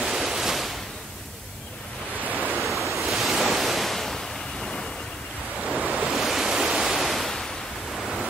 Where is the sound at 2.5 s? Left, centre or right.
Centre.